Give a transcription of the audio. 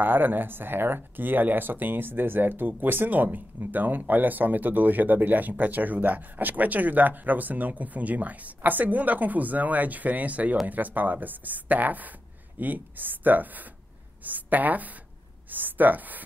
Né, Sahara, que aliás só tem esse deserto com esse nome. Então, olha só a metodologia da brilhagem para te ajudar. Acho que vai te ajudar para você não confundir mais. A segunda confusão é a diferença aí, ó, entre as palavras staff e stuff. Staff, stuff.